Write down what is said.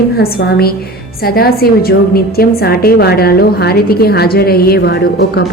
నరసింహస్వామి సదాశివ్ జోగ్ నిత్యం సాటేవాడాలో హారతికి హాజరయ్యేవాడు.